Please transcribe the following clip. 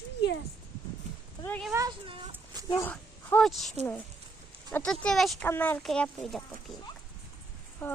Jest. Dobra, nieważne. No, chodźmy. No to ty weź kamerkę, ja pójdę po piłkę.